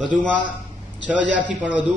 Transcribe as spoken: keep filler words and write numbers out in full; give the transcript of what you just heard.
વધુમાં છ હજારથી પણ વધુ.